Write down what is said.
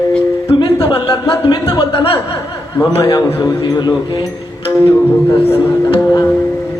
तुम्हीच तर म्हणलात ना, तुम्हीच तर बोलता ना, मम अंशो जीव लोके जीवभूत सनातनः.